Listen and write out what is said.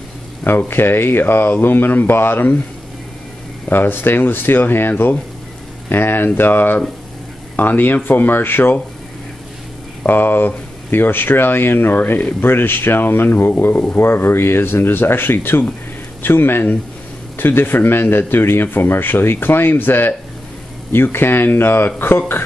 Okay, aluminum bottom, stainless steel handle, and on the infomercial, the Australian or British gentleman, whoever he is, and there's actually two different men that do the infomercial. He claims that you can cook.